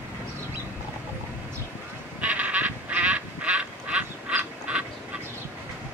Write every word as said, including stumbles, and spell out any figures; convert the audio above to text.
(no speech)